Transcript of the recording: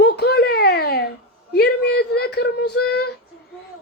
Bokole. 27'de kırmızı.